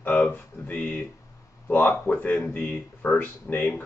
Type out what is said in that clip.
of the block within the first name.